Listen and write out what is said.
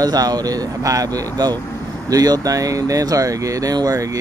That's how it is. Pop it, go. Do your thing, then twerk it, then work it.